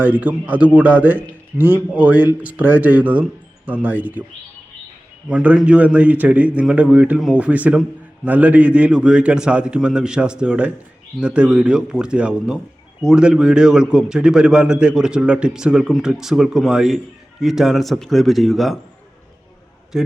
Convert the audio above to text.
ആയിരിക്കും. അതുകൂടാതെ Neem oil spray ചെയ്യുന്നതും നന്നായിരിക്കും. വണ്ടറിങ് ജൂ എന്ന ഈ ചെടി നിങ്ങളുടെ വീട്ടിലും ഓഫീസിലും നല്ല രീതിയിൽ ഉപയോഗിക്കാൻ സാധിക്കുമെന്ന വിശ്വാസത്തോടെ ഇന്നത്തെ വീഡിയോ പൂർത്തിയാവുന്നു. കൂടുതൽ വീഡിയോകൾക്കും ചെടി പരിപാലനത്തെക്കുറിച്ചുള്ള ടിപ്സുകൾക്കും ട്രിക്സുകൾക്കുമായി ഈ ചാനൽ സബ്സ്ക്രൈബ് ചെയ്യുക. ചെടി.